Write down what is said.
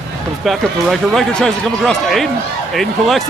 Comes back up to Riker. Riker tries to come across to Aiden. Aiden collects.